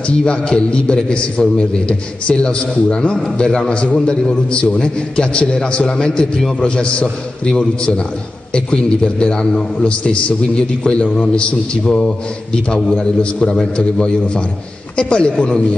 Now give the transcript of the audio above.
Attiva, che è libera e che si forma in rete. Se la oscurano, verrà una seconda rivoluzione che accelererà solamente il primo processo rivoluzionario e quindi perderanno lo stesso. Quindi io di quello non ho nessun tipo di paura dell'oscuramento che vogliono fare. E poi l'economia.